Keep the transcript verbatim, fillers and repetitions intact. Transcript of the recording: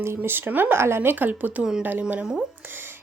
ఈ మిశ్రమం అలానే కలుపుతూ ఉండాలి మనము.